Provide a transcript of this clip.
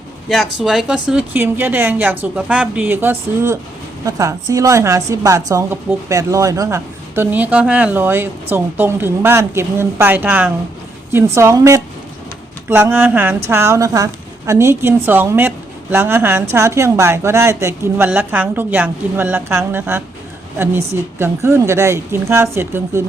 อยากสวยก็ซื้อครีมแก้แดง อยากสุขภาพดีก็ซื้อนะคะ450 บาท 2 กระปุก 800เนาะค่ะ ตัวนี้ก็ 500 ส่งตรงถึงบ้านเก็บเงินปลายทาง กิน 2 เม็ด หลังอาหารเช้านะคะ อันนี้กิน 2 เม็ดหลังอาหารเช้าเที่ยงบ่ายก็ได้ แต่กินวันละครั้งทุกอย่างกินวันละครั้งนะคะ อันนี้สิกลางคืนก็ได้กินข้าวเสร็จกลางคืน